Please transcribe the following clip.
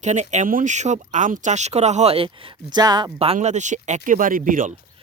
এখানে এমন সব আম চাষ করা হয় যা বাংলাদেশে একেবারে বিরল।